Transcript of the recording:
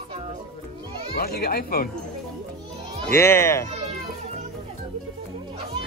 Why don't you get iPhone? Yeah.